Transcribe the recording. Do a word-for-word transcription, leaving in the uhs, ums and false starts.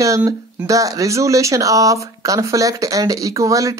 The resolution of conflict and equality.